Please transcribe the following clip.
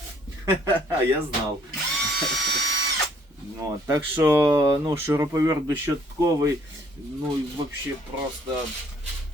Я знал. Ну, так що, ну, шуруповерт безщотковий, ну, і вообще просто.